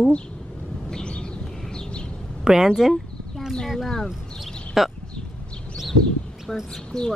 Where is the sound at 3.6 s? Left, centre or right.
Centre.